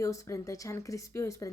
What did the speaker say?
येऊसपर्यंत, छान क्रिस्पी होईपर्यंत.